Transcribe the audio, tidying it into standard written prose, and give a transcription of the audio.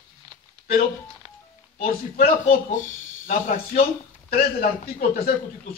Pero, por si fuera poco, la fracción 3 del artículo 3 de la Constitución.